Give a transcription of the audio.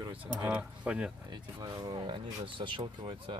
Ага, понятно. Эти, они защелкиваются.